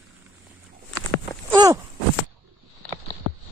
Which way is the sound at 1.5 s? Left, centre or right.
Centre.